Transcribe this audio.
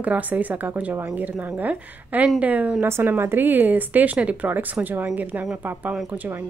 Groceries அக்கா கொஞ்சம் வாங்கியிருந்தாங்க. And நான் சொன்ன மாதிரி ஸ்டேஷ்னரி ப்ராடக்ட்ஸ் கொஞ்சம் வாங்கியிருந்தாங்க. பாப்பா கொஞ்சம் வாங்கி.